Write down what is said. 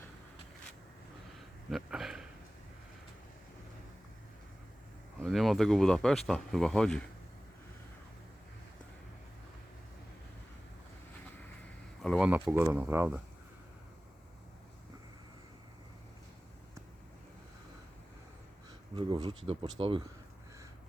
Nie. Ale nie ma tego Budapeszta, chyba chodzi. Ale ładna pogoda, naprawdę. Muszę go wrzucić do pocztowych.